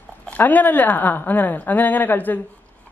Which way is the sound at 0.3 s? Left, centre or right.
Left.